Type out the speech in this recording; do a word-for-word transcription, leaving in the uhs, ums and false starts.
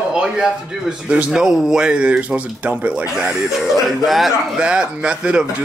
All you have to do is you There's no way that you're supposed to dump it like that either. Like that that method of just.